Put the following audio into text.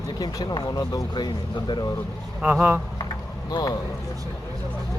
Яким чином воно до України, до дереворобів? Ага. Ну,